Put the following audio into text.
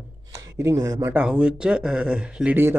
ඉතින් මට අහුවෙච්ච ලෙඩේ.